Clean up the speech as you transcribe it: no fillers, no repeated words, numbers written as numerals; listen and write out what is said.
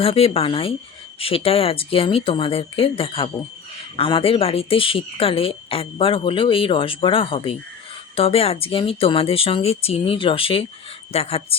কীভাবে বানাই সেটাই আজকে আমি তোমাদেরকে দেখাবো। আমাদের বাড়িতে শীতকালে একবার হলেও এই রসবড়া হবেই। তবে আজকে আমি তোমাদের সঙ্গে চিনির রসে দেখাচ্ছি।